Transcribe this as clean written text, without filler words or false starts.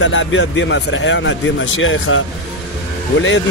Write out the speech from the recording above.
العباد ديما فرحانة، ديما شيخه، والعيد.